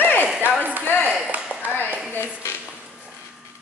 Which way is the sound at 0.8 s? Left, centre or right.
Left.